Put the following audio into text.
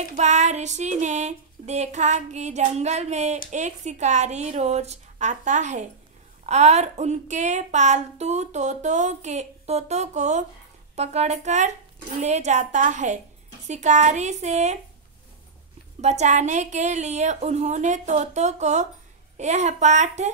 एक बार ऋषि ने देखा कि जंगल में एक शिकारी रोज आता है और उनके पालतू तोतों को पकड़कर ले जाता है। शिकारी से बचाने के लिए उन्होंने तोतों को यह पाठ।